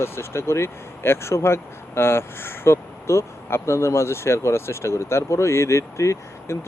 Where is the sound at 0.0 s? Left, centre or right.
Left.